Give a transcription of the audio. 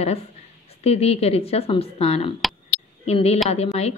സ്ഥിരീകരിച്ച സംസ്ഥാനം? ഇന്ത്യയിൽ ആദ്യമായി.